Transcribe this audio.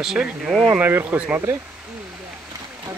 Вон наверху, смотри.